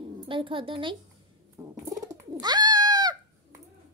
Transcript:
বাইরে খাওয়া দাওয়া নাই।